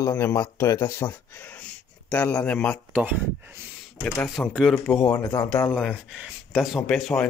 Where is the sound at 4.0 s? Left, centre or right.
Left.